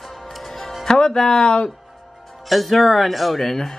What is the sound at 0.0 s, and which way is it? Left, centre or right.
Music, centre.